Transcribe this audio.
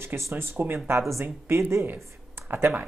De questões comentadas em PDF. Até mais!